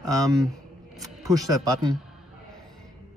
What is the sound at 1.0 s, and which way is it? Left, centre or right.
Speech, centre.